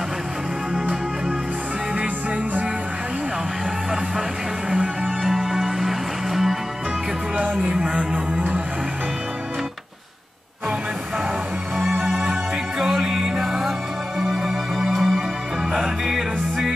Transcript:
Si disse in giro Halino. Farfallina, che tu l'anima non hai. Come fa piccolina a dire sì?